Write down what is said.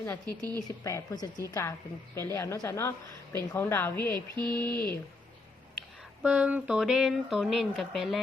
อาทิตย์ที่ 28 พฤศจิกายนไปแล้วเนาะจ้ะเนาะเป็นของดาว VIP เบิ่งโตเด่นโตเน้นกันไปแล้ว